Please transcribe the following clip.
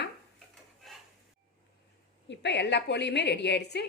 இப்போ எல்லா போலியுமே ரெடி ஆயிடுச்சு.